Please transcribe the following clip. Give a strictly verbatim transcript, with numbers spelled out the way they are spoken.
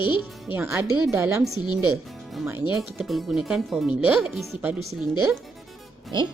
Yang ada dalam silinder. Maknanya kita perlu gunakan formula isi padu silinder. Eh,